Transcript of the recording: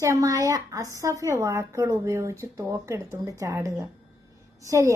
മോശമായ അസഭ്യ വാക്കുകൾ ഉപയോഗിച്ച് തോക്കെടുത്തുകൊണ്ട് ചാടുക. ശരി.